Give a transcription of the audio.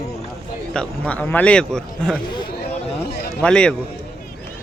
మళ్ళీ చెప్పు, మళ్ళీ చెప్పు.